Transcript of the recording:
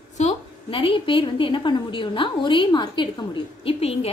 So நிறைய பேர் வந்து என்ன பண்ண முடியும்னா ஒரே மார்க் எடுக்க முடியும். இப்போ இங்க